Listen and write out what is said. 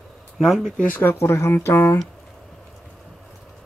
何匹ですか、これ、ハムちゃん。